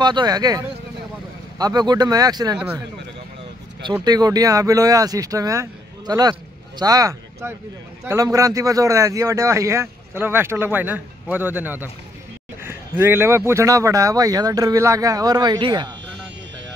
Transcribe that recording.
बात होया के आप गुड में एक्सीलेंट में छोटी गोडियां बिलोया सिस्टम है। चलो चाह कलम क्रांति पर जोर दे दिया बड़े भाई है। चलो बेस्ट लग भाई ना, बहुत बहुत धन्यवाद आपका। देख ले भाई पूछना पड़ा है भाई, तो डर भी लगा। और भाई ठीक है।